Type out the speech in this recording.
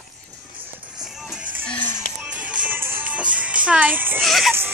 Hi.